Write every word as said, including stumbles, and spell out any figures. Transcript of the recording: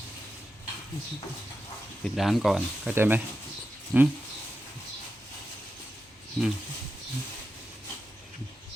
ปิดร้านก่อนเข้าใจไหม อืม อืม